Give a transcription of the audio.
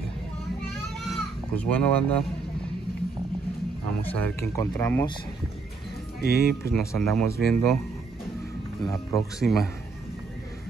Pues bueno, banda, vamos a ver qué encontramos. Y pues nos andamos viendo en la próxima.